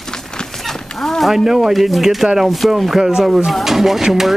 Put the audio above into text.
I know I didn't get that on film because I was watching where